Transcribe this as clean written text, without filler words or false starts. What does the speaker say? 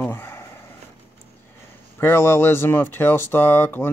Parallelism of tailstock,